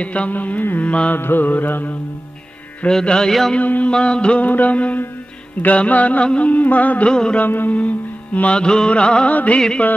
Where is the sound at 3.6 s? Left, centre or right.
Left.